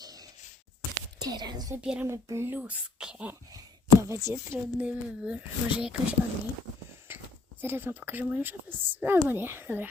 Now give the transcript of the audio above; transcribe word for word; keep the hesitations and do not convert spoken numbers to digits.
Teraz wybieramy bluzkę. To będzie trudny wybór. Może jakąś od niej. Zaraz wam pokażę moją szafę. Albo nie. Dobra.